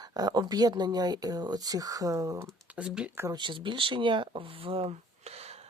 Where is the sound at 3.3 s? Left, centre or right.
Right.